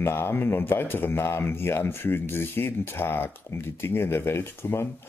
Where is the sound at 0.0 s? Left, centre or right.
Left.